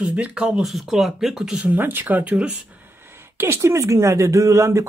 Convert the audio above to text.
Bir kablosuz kulaklığı kutusundan çıkartıyoruz. Geçtiğimiz günlerde duyurulan bir